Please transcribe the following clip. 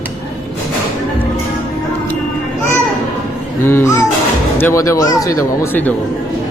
দেবো দেবো, অবশ্যই দেবো, অবশ্যই দেবো।